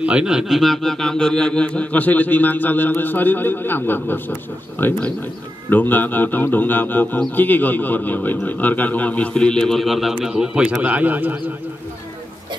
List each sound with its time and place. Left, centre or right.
0.0 s a man's voice: centre
10.8 s speech: right